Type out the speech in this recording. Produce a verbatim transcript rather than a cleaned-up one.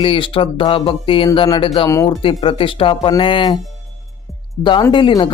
ಶ್ರದ್ಧಾ ಭಕ್ತಿಯಿಂದ ನಡೆದ ಮೂರ್ತಿ ಪ್ರತಿಷ್ಠಾಪನೆ. ದಾಂಡೇಲಿ.